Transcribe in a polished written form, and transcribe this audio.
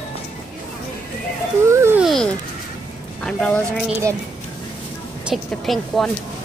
Umbrellas are needed. Take the pink one.